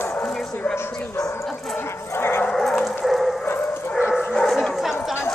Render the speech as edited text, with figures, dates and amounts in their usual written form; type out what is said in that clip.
Here's the rubber tips. Okay. I don't care any wording, but if you So it comes on.